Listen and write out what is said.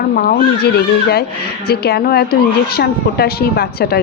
মাও নিজে রেগে যায় যে কেন এত ইঞ্জেকশান ফোটাস এই বাচ্চাটার।